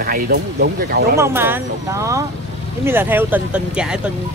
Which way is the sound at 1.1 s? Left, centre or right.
Centre.